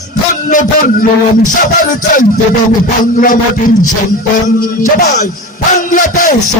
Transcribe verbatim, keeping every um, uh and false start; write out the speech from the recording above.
ধন্য ধন্য আমি সবার চাইতে আমি বাংলা মাটির সন্তান। সবাই বাংলাদেশ।